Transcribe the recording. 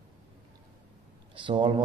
So almost.